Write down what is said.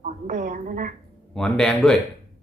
หอนแดงด้วยนะ หงอนแดงด้วย